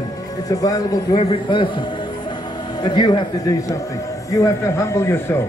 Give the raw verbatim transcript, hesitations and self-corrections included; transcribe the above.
It's available to every person. But you have to do something. You have to humble yourself.